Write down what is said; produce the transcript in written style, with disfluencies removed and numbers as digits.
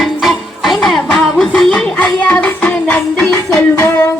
எங்க வஉசி ஐயாவுக்கு நன்றி சொல்வோம்.